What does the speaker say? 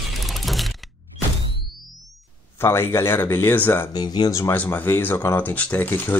Fala aí galera, beleza? Bem-vindos mais uma vez ao canal Authentic Tech, aqui é o